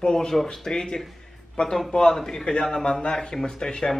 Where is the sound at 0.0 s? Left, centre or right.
Left.